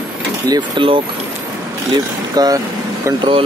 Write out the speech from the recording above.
Lift lock, lift का control.